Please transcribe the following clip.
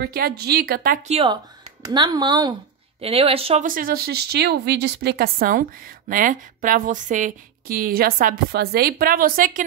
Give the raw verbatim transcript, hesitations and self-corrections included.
Porque a dica tá aqui, ó, na mão, entendeu? É só vocês assistir o vídeo explicação, né? Pra você que já sabe fazer e pra você que